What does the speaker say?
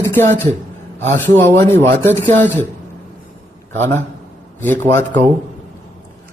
ક્યાં છે? આંસુ આવવાની વાત જ ક્યાં છે? કાના, એક વાત કહું?